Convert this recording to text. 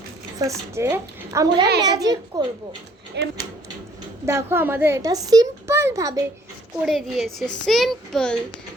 ফার্স্টে আমরা ম্যাজিক করব। দেখো, আমাদের এটা সিম্পল ভাবে করে দিয়েছে, সিম্পল।